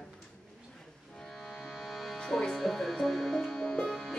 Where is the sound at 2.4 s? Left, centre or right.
Centre.